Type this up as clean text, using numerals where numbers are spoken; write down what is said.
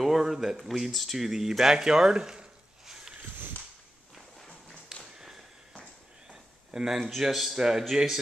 Door that leads to the backyard. And then just adjacent